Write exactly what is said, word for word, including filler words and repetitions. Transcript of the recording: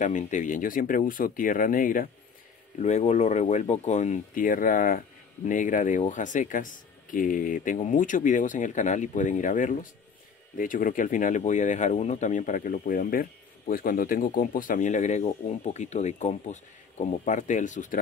Bien. Yo siempre uso tierra negra, luego lo revuelvo con tierra negra de hojas secas, que tengo muchos videos en el canal y pueden ir a verlos. De hecho, creo que al final les voy a dejar uno también para que lo puedan ver. Pues cuando tengo compost también le agrego un poquito de compost como parte del sustrato.